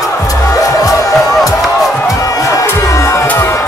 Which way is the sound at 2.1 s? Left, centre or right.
Left.